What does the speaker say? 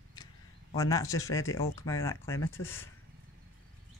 Oh, and that's just ready to all come out of that clematis.